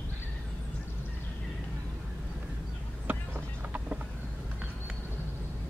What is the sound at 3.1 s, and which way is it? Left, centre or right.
Vehicle, right.